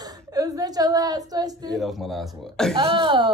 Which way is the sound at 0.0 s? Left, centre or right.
Centre.